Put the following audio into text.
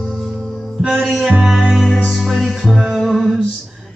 Bloody eyes, sweaty clothes.